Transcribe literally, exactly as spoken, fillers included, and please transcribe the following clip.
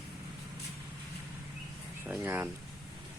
ใช้งาน